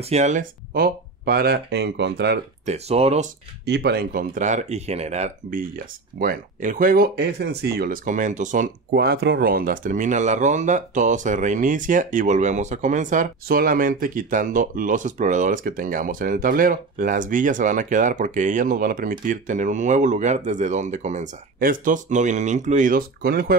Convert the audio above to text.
O para encontrar tesoros y para encontrar y generar villas. Bueno, el juego es sencillo, les comento, son 4 rondas. Termina la ronda, todo se reinicia y volvemos a comenzar, solamente quitando los exploradores que tengamos en el tablero. Las villas se van a quedar porque ellas nos van a permitir tener un nuevo lugar desde donde comenzar. Estos no vienen incluidos con el juego.